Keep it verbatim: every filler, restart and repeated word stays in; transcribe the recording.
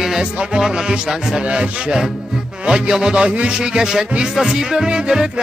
Én ezt a barna kislányt szeressem. Adjam oda hűségesen, tiszta szívből mindörökre.